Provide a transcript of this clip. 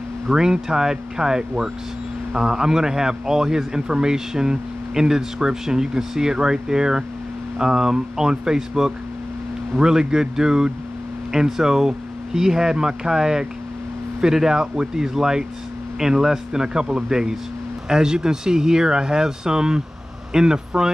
Greentide Kayakworks. I'm gonna have all his information in the description. You can see it right there on Facebook. Really good dude. And so he had my kayak fitted out with these lights in less than a couple of days. As you can see here, I have some in the front.